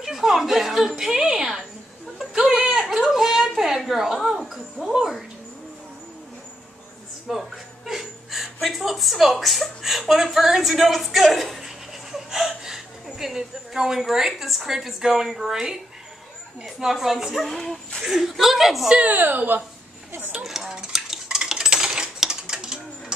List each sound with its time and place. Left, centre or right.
0.0 s a sound: centre
7.2 s chuckle: centre
16.6 s speech: centre
18.0 s speech: centre
18.9 s a woman's voice: right
20.2 s speech: right
20.4 s cutlery: centre